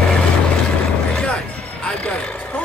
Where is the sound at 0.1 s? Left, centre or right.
Centre.